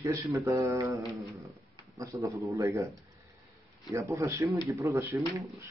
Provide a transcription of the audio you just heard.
Σχέση με αυτά τα φωτοβολταϊκά. Η απόφασή μου και η πρότασή μου.